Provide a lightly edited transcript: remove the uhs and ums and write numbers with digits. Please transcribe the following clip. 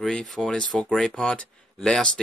3, 4 is for gray part. Let's.